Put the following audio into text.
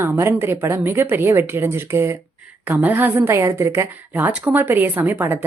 அமரன் திரைப்படம் மிகப்பெரிய வெற்றி அடைஞ்சிருக்கு. கமல்ஹாசன் தயாரித்திருக்க ராஜ்குமார் பெரியசாமி படத்தை